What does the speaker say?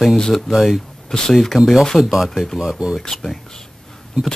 Things that they perceive can be offered by people like Warwick Spinks. And